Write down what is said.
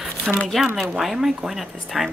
So I'm like, yeah, I'm like, why am I going at this time?